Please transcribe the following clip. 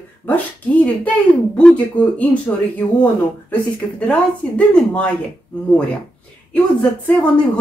башкірів та й будь-якого іншого регіону Російської Федерації, де немає моря. І от за це вони.